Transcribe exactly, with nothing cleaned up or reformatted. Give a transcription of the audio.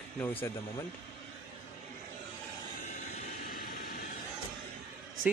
Noise at the moment. See.